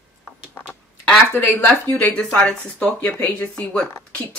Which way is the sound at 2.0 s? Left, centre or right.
Centre.